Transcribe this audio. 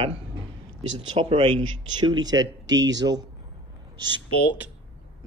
This is the top range 2-litre diesel sport.